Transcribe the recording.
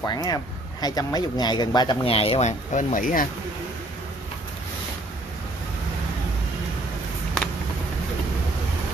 Khoảng 200 mấy chục ngày, gần 300 ngày các bạn, ở bên Mỹ ha.